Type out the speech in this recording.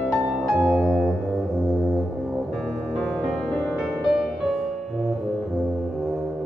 (no speech)